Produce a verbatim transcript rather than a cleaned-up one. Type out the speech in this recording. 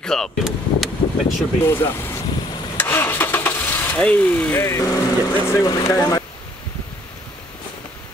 Up. That should be doors up. Hey. Hey. Let's see what the K M.